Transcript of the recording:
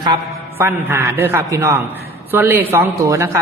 ครับ ฟัน 5 เด้อครับพี่น้อง ส่วนเลขสองตัวนะครับ